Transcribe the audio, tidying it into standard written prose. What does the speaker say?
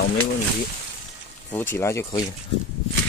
没问题，扶起来就可以。